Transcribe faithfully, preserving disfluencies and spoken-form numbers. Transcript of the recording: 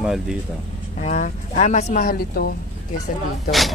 Mahal dito. Ah, ah, mas mahal ito kaysa dito.